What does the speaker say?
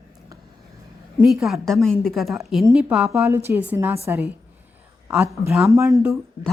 మీకు అర్థమైంది కదా, ఎన్ని పాపాలు చేసినా సరే ఆ బ్రాహ్మణుడు.